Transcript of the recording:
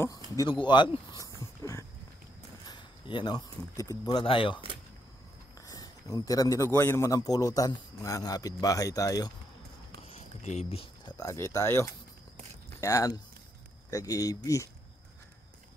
Dinuguan. Yan o, magtipid muna tayo. Yung tirang dinuguan, yun naman ang pulutan. Mga ngapit bahay tayo. Kag-AB, tatagay tayo. Yan, kag-AB.